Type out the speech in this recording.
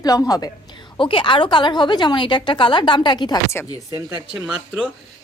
Long হবে। ওকে, আরও colour হবে, যেমন এটা একটা কালার, দামটা একই থাকছে। জি, সেম থাকছে মাত্র।